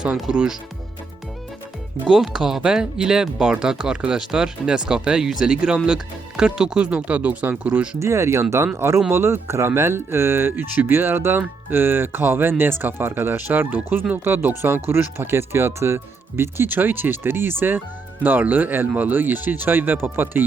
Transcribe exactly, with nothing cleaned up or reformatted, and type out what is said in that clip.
Kuruş. Gold kahve ile bardak arkadaşlar, Nescafe yüz elli gramlık kırk dokuz nokta doksan kuruş. Diğer yandan aromalı karamel, e, üçü bir arada, e, kahve Nescafe arkadaşlar dokuz nokta doksan kuruş paket fiyatı. Bitki çayı çeşitleri ise narlı, elmalı, yeşil çay ve papatya.